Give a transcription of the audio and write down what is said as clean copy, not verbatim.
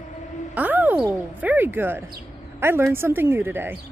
Oh, very good. I learned something new today.